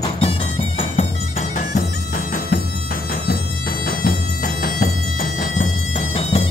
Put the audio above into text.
(no speech)